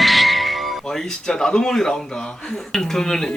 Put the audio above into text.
와, 이게 진짜 나도 모르게 나온다. 그러면.